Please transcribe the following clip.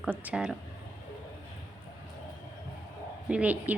వచ్చారు. ఇది.